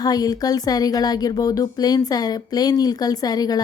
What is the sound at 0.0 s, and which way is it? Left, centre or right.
Speech, left.